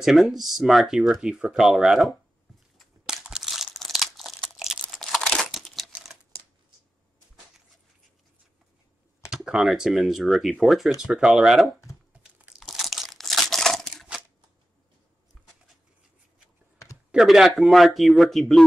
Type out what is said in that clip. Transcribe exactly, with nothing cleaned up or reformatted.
Timmins, marquee rookie for Colorado. Connor Timmins, rookie portraits for Colorado. Kirby Dach, marquee rookie blue.